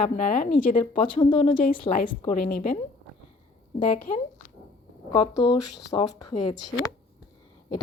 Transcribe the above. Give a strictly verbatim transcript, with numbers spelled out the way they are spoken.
আপনারা নিজেদের পছন্দ অনুযায়ী স্লাইস করে নেবেন। দেখেন কত সফট হয়েছে।